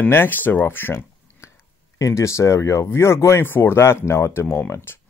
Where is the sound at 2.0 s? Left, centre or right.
Left.